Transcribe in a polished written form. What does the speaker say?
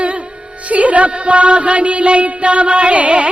சிறப்பாக நிலைத்தவளே.